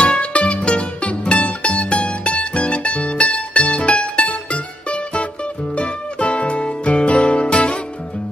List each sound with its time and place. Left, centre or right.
0.2 s music: left